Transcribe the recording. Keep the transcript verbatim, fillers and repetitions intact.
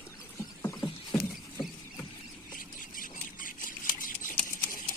(no speech)